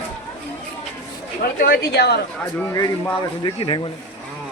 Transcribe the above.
आज ઊંઘ એડી માં આવે તો દેખી ને મને.